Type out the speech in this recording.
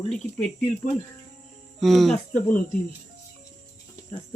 सोडली की पेटतील पण, जास्त पण होतील जास्त.